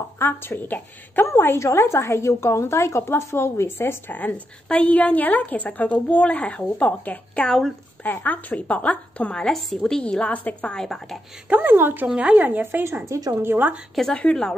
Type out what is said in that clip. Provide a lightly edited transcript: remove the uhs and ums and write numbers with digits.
Artery 嘅。咁為咗咧就係要降低個 blood flow resistance。第二樣嘢咧，其實佢個 wall 咧係好薄嘅，較artery 薄啦，同埋咧少啲 elastic fibre 嘅。咁另外仲有一樣嘢非常之重要啦，其實血流。